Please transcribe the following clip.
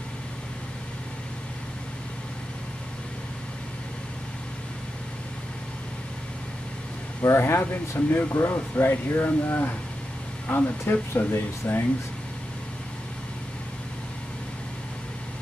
We're having some new growth right here on the tips of these things.